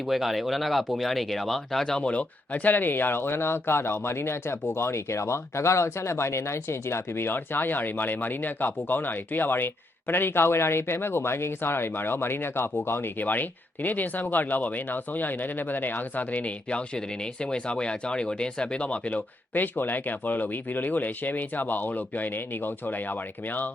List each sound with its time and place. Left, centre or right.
0.0 s speech: centre
2.0 s speech: left
19.5 s speech: left